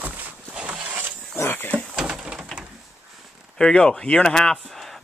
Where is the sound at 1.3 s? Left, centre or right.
Left.